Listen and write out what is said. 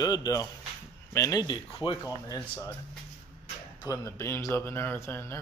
Good though. Man, they did quick on the inside. Putting the beams up and everything. They're